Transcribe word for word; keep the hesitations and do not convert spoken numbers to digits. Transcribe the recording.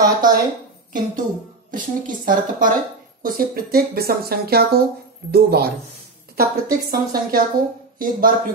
चाहता है, किंतु प्रश्न की शर्त पर उसे प्रत्येक विषम संख्या को दो बार तथा प्रत्येक सम संख्या को एक बार।